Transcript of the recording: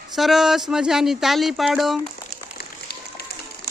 સરસ મજાની તાલી પાડો.